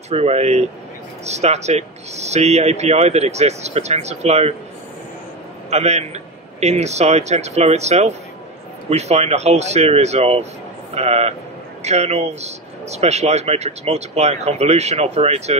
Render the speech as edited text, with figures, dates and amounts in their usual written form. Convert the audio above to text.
Through a static C API that exists for TensorFlow. And then inside TensorFlow itself, we find a whole series of kernels, specialized matrix multiply and convolution operators.